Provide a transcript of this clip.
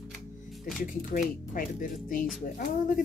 that you can create quite a bit of things with. Oh, look at